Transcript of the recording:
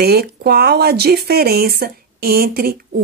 Qual a diferença entre o